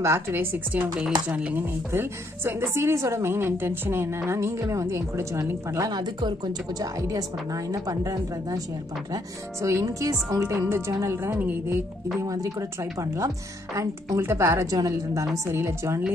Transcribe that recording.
Back to day 16 of daily journaling in April. So இந்த சீரீஸோட main intention என்னன்னா, நீங்களுமே வந்து என் கூட ஜேர்னலிங் பண்ணலாம். நான் அதுக்கு ஒரு கொஞ்சம் கொஞ்சம் ஐடியாஸ் பண்ணுறேன், நான் என்ன பண்ணுறேன்றது தான் ஷேர் பண்ணுறேன். So in case உங்கள்கிட்ட இந்த ஜேர்னல் இருந்தால் நீங்கள் இதே மாதிரி கூட ட்ரை பண்ணலாம். அண்ட் உங்கள்கிட்ட வேறு ஜேர்னல் இருந்தாலும் சரி, இல்லை ஜேர்னலே.